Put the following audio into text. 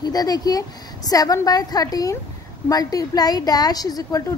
इधर देखिए 7/13 multiply dash is equal to।